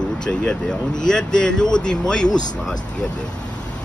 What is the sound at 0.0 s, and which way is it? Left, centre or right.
Speech, centre.